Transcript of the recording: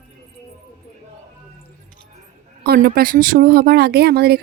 অন্নপ্রাশন শুরু হবার আগে আমাদের।